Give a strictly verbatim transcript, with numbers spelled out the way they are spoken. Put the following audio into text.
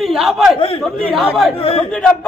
యాభై, తొమ్మిది యాభై, తొమ్మిది డెబ్బై.